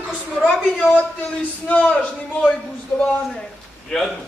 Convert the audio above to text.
Koliko smo robinja oteli, snažni moj buzdovane? Jednu.